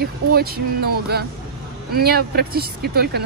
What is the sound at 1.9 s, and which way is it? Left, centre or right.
Speech, right.